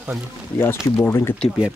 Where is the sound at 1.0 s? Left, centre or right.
Left.